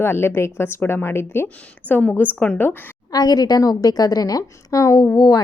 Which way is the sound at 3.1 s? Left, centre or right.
Left.